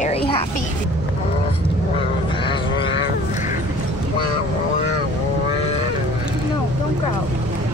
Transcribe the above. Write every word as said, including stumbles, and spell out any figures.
Very happy. No, don't growl.